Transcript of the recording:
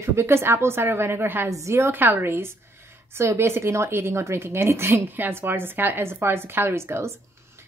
Because apple cider vinegar has 0 calories, so you're basically not eating or drinking anything as far as the calories goes.